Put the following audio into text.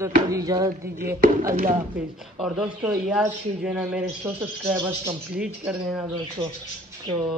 मुझे इजाज़त दीजिए, अल्लाह हाफिज़। और दोस्तों याद से जो है ना मेरे 100 सब्सक्राइबर्स कंप्लीट कर देना दोस्तों। तो।